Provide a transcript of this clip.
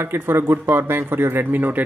Market for a good power bank for your Redmi Note 8.